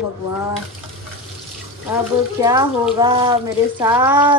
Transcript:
भगवान, अब क्या होगा मेरे साथ?